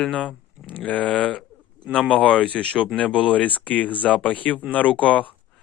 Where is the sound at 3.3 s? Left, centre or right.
Left.